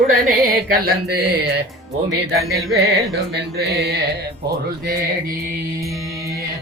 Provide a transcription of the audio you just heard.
உடனே கலந்து பூமி தன்னில் வேண்டும் என்று பொருள் தேடி.